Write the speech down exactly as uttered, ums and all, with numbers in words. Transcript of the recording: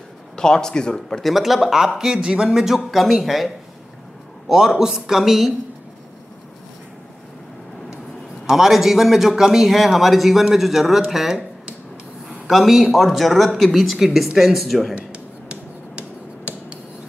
Thoughts की जरूरत पड़ती है। मतलब आपके जीवन में जो कमी है और उस कमी, हमारे जीवन में जो कमी है, हमारे जीवन में जो जरूरत है, कमी और जरूरत के बीच की डिस्टेंस जो है।